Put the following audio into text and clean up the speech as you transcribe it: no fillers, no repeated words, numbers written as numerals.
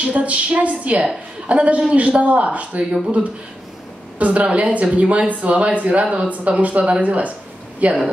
От счастья. Она даже не ждала, что ее будут поздравлять, обнимать, целовать и радоваться тому, что она родилась. Яна.